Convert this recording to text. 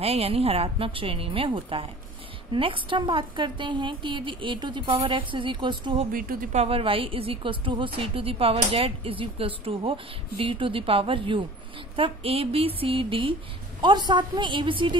है, यानी हरात्मक श्रेणी में होता है। नेक्स्ट हम बात करते हैं कि यदि a to the power x is equals to हो b to the power y is equals to हो c to the power z is equals to हो d to the power u, तब a b c d और साथ में A B C D।